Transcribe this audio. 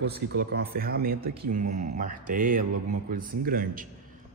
Conseguir colocar uma ferramenta aqui, um martelo, alguma coisa assim grande.